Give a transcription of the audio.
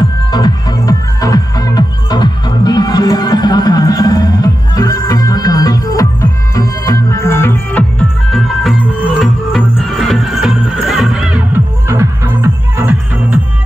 DJ Akash. Akash.